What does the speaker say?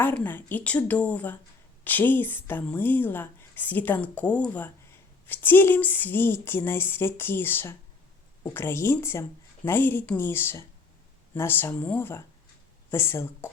Гарна і чудова, чиста, мила, світанкова, в цілім світі найсвятіша, українцям найрідніша. Наша мова веселкова.